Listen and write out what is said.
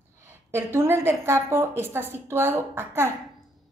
El túnel del carpo está situado acá.